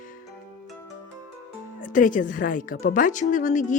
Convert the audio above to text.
Третя зграйка. Побачили вони.